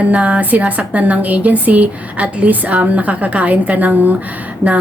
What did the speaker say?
Na sinasaktan ng agency, at least nakakakain ka ng